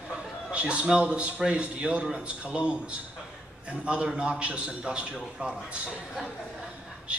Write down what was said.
She smelled of sprays, deodorants, colognes, and other noxious industrial products. She